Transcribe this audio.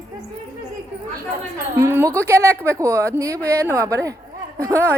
ಮುಖಕ್ಕೆಲ್ಲ ಹಾಕ್ಬೇಕು ಅದು. ನೀವೇನು ಬರೇ.